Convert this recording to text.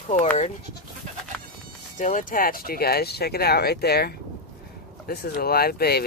Cord still attached, you guys. Check it out right there. This is a live baby.